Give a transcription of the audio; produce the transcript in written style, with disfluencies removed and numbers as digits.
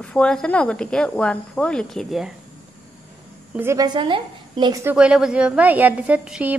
4 আছে ন, গতিকে 1 4 লিখি দিয়া। বুজি পাইছানে? নেক্সটটো কৰিলে বুজি পাবা। ইয়াত দিছে 3।